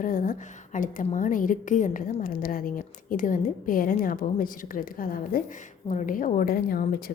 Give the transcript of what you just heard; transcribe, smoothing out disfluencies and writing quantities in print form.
தான் அழுத்தமான இருக்குன்றதை மறந்துடாதீங்க. இது வந்து பேரை ஞாபகம் வச்சுருக்கிறதுக்கு, அதாவது உங்களுடைய ஓர்டரை ஞாபகம் வச்சு.